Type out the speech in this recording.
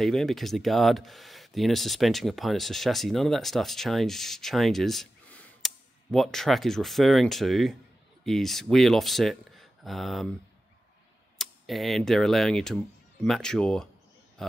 T-band, because the guard, the inner suspension components, the chassis, none of that stuff changes. What Track is referring to is wheel offset, and they're allowing you to match your